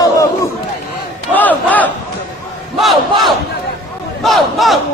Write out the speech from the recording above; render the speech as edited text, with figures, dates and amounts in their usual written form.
မဟုတ်။ မဟုတ်။ မဟုတ်။ မဟုတ်။ မဟုတ်။